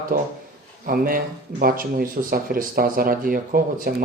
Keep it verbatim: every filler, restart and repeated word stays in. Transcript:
А ми бачимо Ісуса Христа, заради якого ця